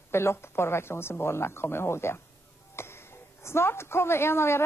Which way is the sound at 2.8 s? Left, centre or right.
Left.